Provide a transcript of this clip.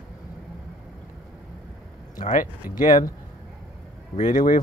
All right, again, Radiowave